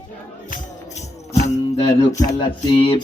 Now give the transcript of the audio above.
అందరూ కలిసి.